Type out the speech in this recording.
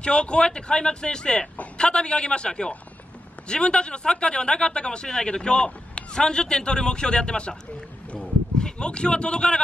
今日こうやって開幕戦して畳みかけました。今日自分たちのサッカーではなかったかもしれないけど、今日30点取る目標でやってました。目標は届かなかった。